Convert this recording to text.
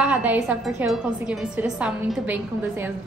10 só porque eu consegui me expressar muito bem com desenhos.